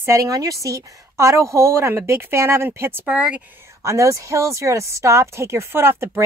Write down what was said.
Setting on your seat. Auto hold, I'm a big fan of in Pittsburgh. On those hills, you're at a stop, take your foot off the brake.